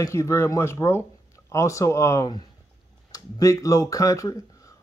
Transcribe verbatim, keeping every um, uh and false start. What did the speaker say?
Thank you very much, bro. Also, um, Big Low Country.